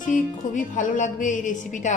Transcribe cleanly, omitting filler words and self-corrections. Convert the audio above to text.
খুবই ভালো লাগবে এই রেসিপিটা।